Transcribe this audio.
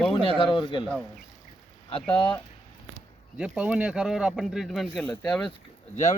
0.75 एकरावर केलं. हो. आता जे 0.75 एकरावर आपण ट्रीटमेंट केलं, त्यावेळेस ज्या